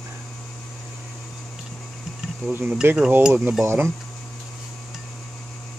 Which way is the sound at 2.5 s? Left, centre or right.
Right.